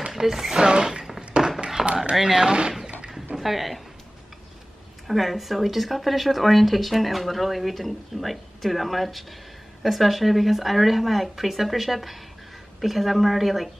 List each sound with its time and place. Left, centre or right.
0.1 s speech: centre
0.6 s speech: right
1.3 s a sound: right
1.8 s a sound: centre
2.2 s speech: centre
3.3 s speech: centre
5.0 s speech: centre